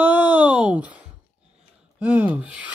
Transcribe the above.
Oh.